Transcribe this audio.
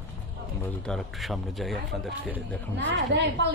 আমরা যদি আর একটু সামনে যাই, আপনাদেরকে দেখানোর চেষ্টা করি।